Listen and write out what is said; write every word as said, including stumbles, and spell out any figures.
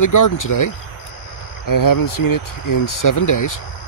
The garden today. I haven't seen it in seven days.